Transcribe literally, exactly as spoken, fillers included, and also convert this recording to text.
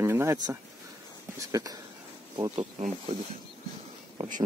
Проминается. То есть как платок нам ходит. В общем,